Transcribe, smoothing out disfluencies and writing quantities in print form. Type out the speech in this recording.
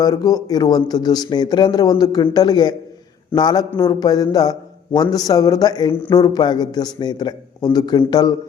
ವರೆಗೂ ಇರುವಂಥದ್ದು ಸ್ನೇಹಿತರೆ. ಅಂದರೆ ಒಂದು ಕ್ವಿಂಟಲ್ಗೆ 400 ರೂಪಾಯಿದಿಂದ 1800 ರೂಪಾಯಿ ಆಗುತ್ತೆ ಸ್ನೇಹಿತರೆ, ಒಂದು ಕ್ವಿಂಟಲ್.